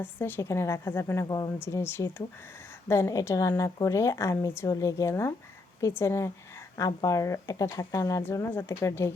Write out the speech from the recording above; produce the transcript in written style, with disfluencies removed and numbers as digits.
আছে, সেখানে রাখা যাবে না গরম জিনিস যেহেতু। দেন এটা রান্না করে আমি চলে গেলাম কিচেনে আবার একটা ঢাকনা আনার জন্য, যাতে করে ঢেকে।